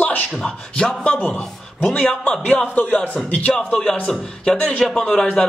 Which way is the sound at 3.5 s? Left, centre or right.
Centre.